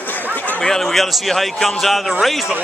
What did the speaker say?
We got to see how he comes out of the race. But